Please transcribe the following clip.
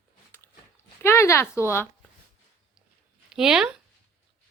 ક્યાં જાશો? હે?